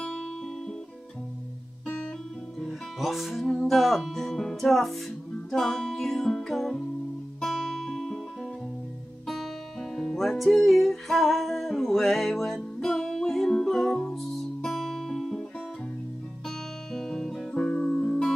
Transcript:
Off and on and off and on you go. Why do you hide away when the wind blows?